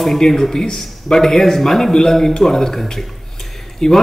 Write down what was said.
Indian rupees, but he has money belonging to another country. He wants